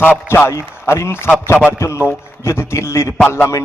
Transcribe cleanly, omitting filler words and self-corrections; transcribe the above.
চাই, আর ইনসাফ চাবার জন্য যদি দিল্লির পার্লামেন্ট।